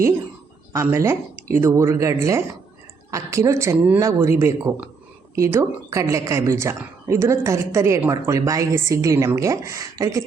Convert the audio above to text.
ಆಮೇಲೆ ಇದು ಹುರ್ಗಡ್ಲೆ, ಅಕ್ಕಿನೂ ಚೆನ್ನಾಗಿ ಹುರಿಬೇಕು. ಇದು ಕಡಲೆಕಾಯಿ ಬೀಜ. ಇದನ್ನು ತರ್ತರಿಯಾಗಿ ಮಾಡ್ಕೊಳ್ಳಿ, ಬಾಯಿಗೆ ಸಿಗಲಿ ನಮಗೆ. ಅದಕ್ಕೆ.